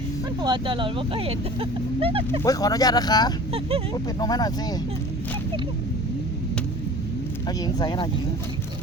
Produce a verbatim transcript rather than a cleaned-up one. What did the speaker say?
มันหัวตลอดมันก็เห็น โอ้ยขออนุญาตนะคะโอ้ยปิดนมให้หน่อยสิ เอาหญิงใส่ให้หน่อยหญิง